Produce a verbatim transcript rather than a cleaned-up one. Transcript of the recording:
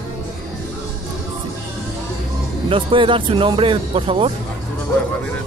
¿Nos puede dar su nombre, por favor? Arturo Álvarez Ramírez.